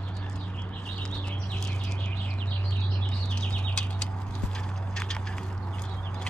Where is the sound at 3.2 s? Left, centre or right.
Centre.